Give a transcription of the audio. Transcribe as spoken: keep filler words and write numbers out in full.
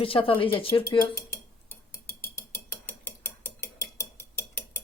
Bir çatal iyice çırpıyoruz.